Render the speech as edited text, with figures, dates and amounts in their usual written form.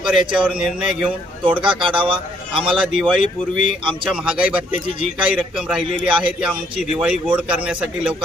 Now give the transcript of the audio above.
याच्यावर निर्णय घेऊन तोडगा काढावा. आम्हाला दिवाळीपूर्वी आमच्या महागाई भत्त्याची जी काही रक्कम राहिलेली आहे ती आमची दिवाळी गोड करण्यासाठी लवकर.